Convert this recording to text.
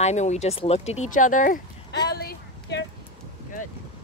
And we just looked at each other. Ellie, here. Good.